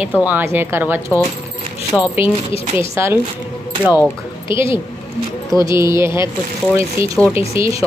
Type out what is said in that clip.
तो आज है करवा चौथ shopping special blog, ठीक है जी। तो जी ये है कुछ थोड़ी सी छोटी सी।